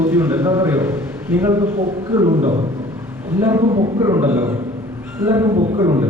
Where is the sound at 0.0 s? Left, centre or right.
Centre.